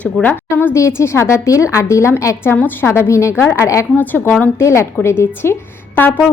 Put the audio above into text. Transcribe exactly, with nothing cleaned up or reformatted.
গুঁড়া, চামচ দিয়েছি সাদা তিল, আর দিলাম এক চামচ সাদা ভিনেগার। আর এখন হচ্ছে গরম তেল অ্যাড করে দিচ্ছি। তারপর।